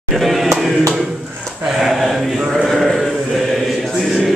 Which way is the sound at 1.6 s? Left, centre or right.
Centre.